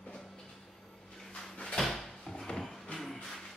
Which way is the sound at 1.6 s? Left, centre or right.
Centre.